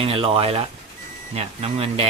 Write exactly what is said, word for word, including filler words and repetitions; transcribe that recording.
เนี่ยลอยแล้ว เนี่ยน้ำเงินแด